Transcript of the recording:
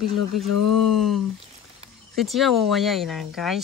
ဘံကျိ ဘံကျိ, သုထံၣ်ဘၣ်ဝီဝီယဲအံၤနၤ guys.